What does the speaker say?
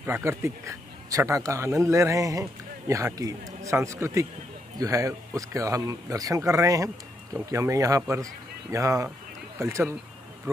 प्राकृतिक छटा का आनंद ले रहे हैं। यहाँ की सांस्कृतिक जो है उसका हम दर्शन कर रहे हैं, क्योंकि हमें यहाँ कल्चर।